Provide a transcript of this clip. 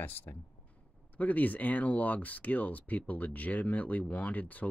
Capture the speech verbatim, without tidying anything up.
Interesting. Look at these analog skills people legitimately wanted to.